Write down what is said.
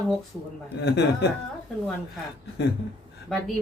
60 บาท คือนวลค่ะ บัดนี้